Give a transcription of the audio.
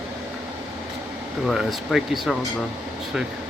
Tu ESP-ki są do trzech.